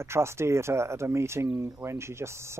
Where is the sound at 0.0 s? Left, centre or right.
Right.